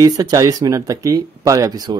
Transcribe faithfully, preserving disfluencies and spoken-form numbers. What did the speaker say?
तीस से चालीस मिनट तक की पर एपिसोड।